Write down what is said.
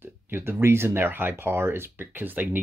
The reason they're high power is because they need